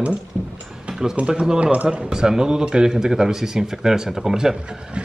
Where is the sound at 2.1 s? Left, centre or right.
Right.